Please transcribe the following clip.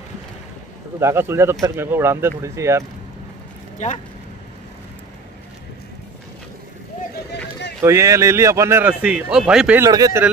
तो धागा सुलझा तब तक मेरे को उड़ान दे थोड़ी सी यार। क्या? तो ये ले ली अपन ने रस्सी। ओ भाई पे लड़ गए तेरे।